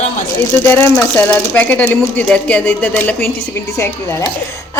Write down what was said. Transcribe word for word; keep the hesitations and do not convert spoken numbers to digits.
ಇದು ಗರಂ ಮಸಾಲ, ಅದು ಪ್ಯಾಕೆಟಲ್ಲಿ ಮುಗ್ದಿದೆ, ಅದಕ್ಕೆ ಅದು ಇದ್ದದೆಲ್ಲ ಪಿಂಟಿಸಿ ಪಿಂಟಿಸಿ ಹಾಕಿದ್ದಾಳೆ.